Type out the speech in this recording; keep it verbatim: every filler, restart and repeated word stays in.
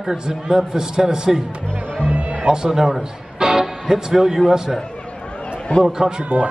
Records in Memphis, Tennessee, also known as Hitsville, U S A. A little country boy.